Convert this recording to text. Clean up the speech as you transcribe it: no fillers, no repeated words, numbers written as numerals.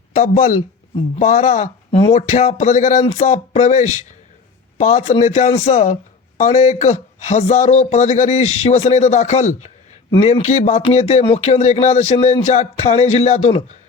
तब्बल 12 मोठ्या पदाधिकाऱ्यांचा प्रवेश, 5 नेत्यांसह अनेक हजारो पदाधिकारी शिवसेनेत दाखल. नेमकी बातमी येते मुख्यमंत्री एकनाथ शिंदे यांच्या ठाणे जिल्ह्यातून.